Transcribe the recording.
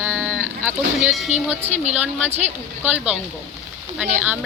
আকর্ষণীয় থিম হচ্ছে মিলন মাঝে উৎকল বঙ্গ। মানে আমরা।